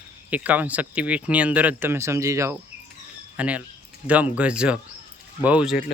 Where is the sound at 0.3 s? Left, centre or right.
Centre.